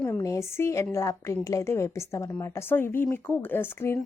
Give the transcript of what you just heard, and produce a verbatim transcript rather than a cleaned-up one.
మేము నేసి and lab ప్రింట్లు అయితే వేపిస్తామన్నమాట. సో ఇవి మీకు స్క్రీన్.